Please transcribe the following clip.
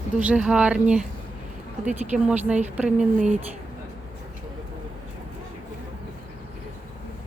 Дуже гарні. Куди тільки можна їх примінити.